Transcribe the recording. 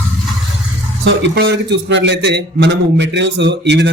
So ఇప్పటివరకు చూసుకున్నట్లయితే మనము మెటీరియల్స్ ఈ విధంగా.